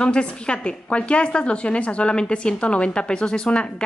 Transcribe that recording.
Entonces, fíjate, cualquiera de estas lociones a solamente 190 pesos es una